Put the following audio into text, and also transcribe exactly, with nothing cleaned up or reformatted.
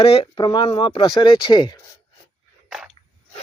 પ્રમાણમાં પ્રસરે છે.